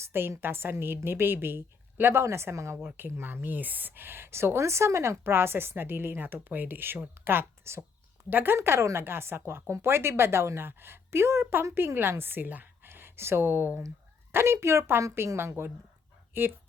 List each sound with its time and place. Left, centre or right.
0.0 s a woman's voice: right
2.8 s a woman's voice: right
8.3 s speech: right
8.5 s a woman's voice: right
12.9 s a woman's voice: right